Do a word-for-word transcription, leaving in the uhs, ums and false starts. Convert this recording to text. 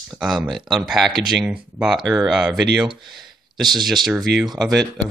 um, unpackaging or uh, video. This is just a review of it, of